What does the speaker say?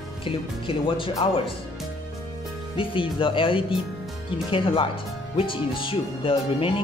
kilowatt hours. This is the LED indicator light, which is show the remaining.